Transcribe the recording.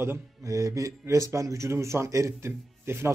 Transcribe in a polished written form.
Bir resmen vücudumu şu an erittim.